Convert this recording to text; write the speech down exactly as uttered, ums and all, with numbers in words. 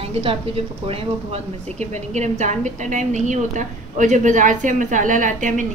तो आपके जो पकौड़े हैं वो बहुत मज़े के बनेंगे। रमज़ान में इतना टाइम नहीं होता और जब बाज़ार से हम मसाला लाते हैं हमें।